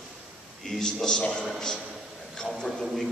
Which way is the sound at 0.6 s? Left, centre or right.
Centre.